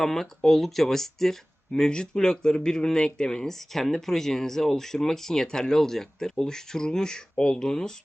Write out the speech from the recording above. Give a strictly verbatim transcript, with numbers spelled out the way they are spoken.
Kullanmak oldukça basittir. Mevcut blokları birbirine eklemeniz kendi projenizi oluşturmak için yeterli olacaktır. Oluşturmuş olduğunuz.